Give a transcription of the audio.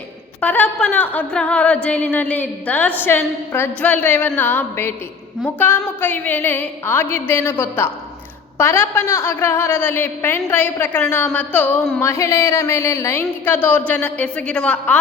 ಪರಪ್ಪನ ಅಗ್ರಹಾರ ಜೈಲಿನಲ್ಲಿ ದರ್ಶನ್ ಪ್ರಜ್ವಲ್ ರೇವಣ್ಣ ಭೇಟಿ. ಮುಖಾಮುಖಿ ವೇಳೆ ಆಗಿದ್ದೇನು ಗೊತ್ತಾ? ಪರಪ್ಪನ ಅಗ್ರಹಾರದಲ್ಲಿ ಪೆನ್ ಡ್ರೈವ್ ಪ್ರಕರಣ ಮತ್ತು ಮಹಿಳೆಯರ ಮೇಲೆ ಲೈಂಗಿಕ ದೌರ್ಜನ್ಯ ಎಸಗಿರುವ.